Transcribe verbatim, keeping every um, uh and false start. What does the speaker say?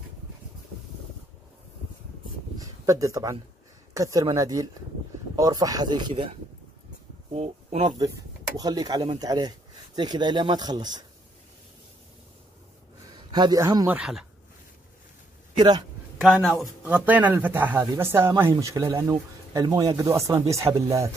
بدل طبعا، كثر مناديل أو ارفعها زي كذا ونظف وخليك على ما انت عليه زي كذا إلى ما تخلص. هذه اهم مرحلة. كده كان غطينا الفتحة هذه، بس ما هي مشكلة لأنه المويه قدو أصلا بيسحب.